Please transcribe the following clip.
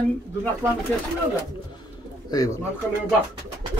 Tırnaklarını kesmiyor da. Eyvallah. Markalıya bak.